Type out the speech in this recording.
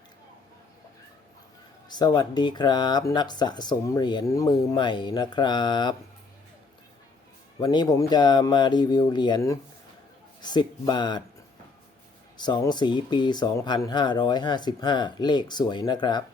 สวัสดีครับ นักสะสมเหรียญมือใหม่นะครับ วันนี้ผมจะมารีวิวเหรียญ 10 บาท 2 สีปี 2555 เลขสวยนะครับ